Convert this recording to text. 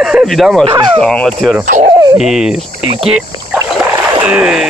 Bir daha mı atayım? Tamam, atıyorum. 1, 2, 3.